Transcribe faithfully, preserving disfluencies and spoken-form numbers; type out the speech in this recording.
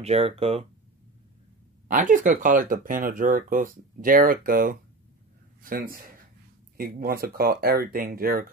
Jericho. I'm just gonna call it the Pin of Jericho, Jericho, since he wants to call everything Jericho.